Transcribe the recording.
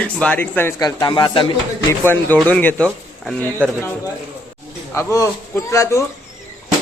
बारीकसा miss call. थांबा, आता मी पण जोडून घेतो आणि नंतर भेटतो. अबो, कुठला तू?